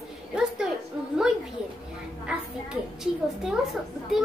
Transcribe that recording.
Yo estoy muy bien. Así que, chicos, tengo